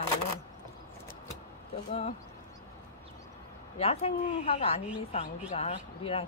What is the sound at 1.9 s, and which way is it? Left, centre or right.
Speech, left.